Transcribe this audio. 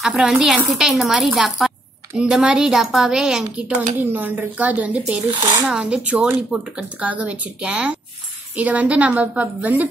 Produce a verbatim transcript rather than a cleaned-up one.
அப்புறம் வந்து என்கிட்ட இந்த மாதிரி டப்பா இந்த மாதிரி டப்பாவே என்கிட்ட வந்து இன்னொன்று இருக்கு. அது வந்து பெருசு. நான் வந்து சோழி போட்டுக்கிறதுக்காக வச்சுருக்கேன். இதை வந்து நம்ம இப்போ வந்து.